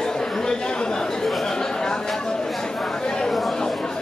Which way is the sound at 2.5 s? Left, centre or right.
Centre.